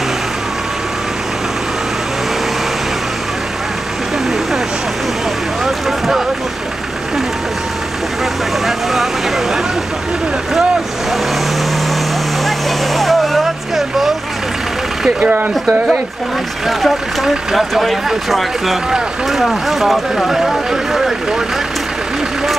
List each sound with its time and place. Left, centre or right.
5.9 s boat: centre
8.6 s vehicle: centre
12.4 s vehicle: centre
15.0 s a sound: right
16.6 s speech: centre